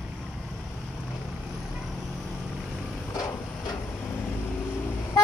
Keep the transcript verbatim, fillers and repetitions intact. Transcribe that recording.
(no speech)